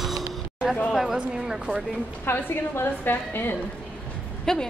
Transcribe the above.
I thought I wasn't even recording. How is he going to let us back in? He'll be